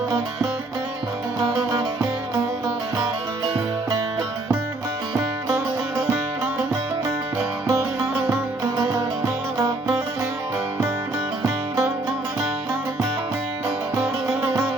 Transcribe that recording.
(no speech)